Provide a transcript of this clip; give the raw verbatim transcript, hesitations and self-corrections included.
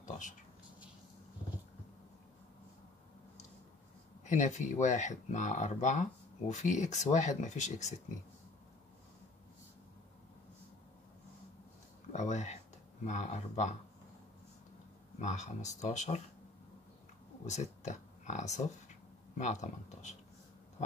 تمنتاشر. هنا في واحد مع أربعة وفي X واحد مفيش X اتنين، يبقى واحد مع أربعة مع خمستاشر وستة مع صفر مع تمنتاشر.